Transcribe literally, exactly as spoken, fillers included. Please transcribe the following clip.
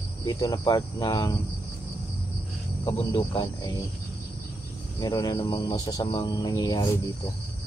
Dito na part ng kabundukan ay meron na namang masasamang nangyayari dito.